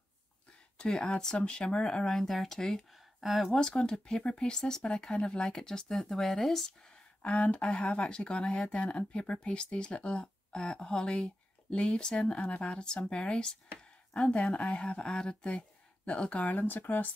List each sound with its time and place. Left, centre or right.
0.7 s speech: centre
3.2 s speech: centre
3.5 s speech: centre
7.7 s speech: centre; by 17.1 s left